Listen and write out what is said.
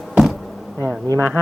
นี่มา